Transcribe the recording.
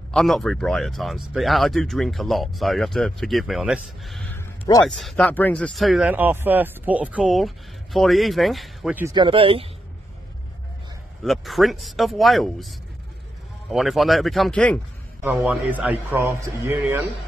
I'm not very bright at times, but I do drink a lot, so you have to forgive me on this. Right, that brings us to then our first port of call for the evening, which is going to be the Prince of Wales. I wonder if one day it'll become king. Another one is a craft union.